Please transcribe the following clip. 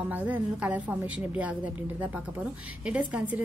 ஆகுது, அதனால colour formation எப்படி ஆகுது அப்படின்றத பார்க்க போகிறோம். Let us consider.